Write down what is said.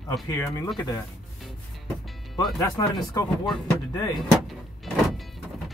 Up here. I mean, look at that. But that's not in the scope of work for today.